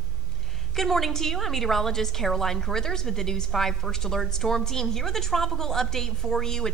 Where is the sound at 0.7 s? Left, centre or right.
Centre.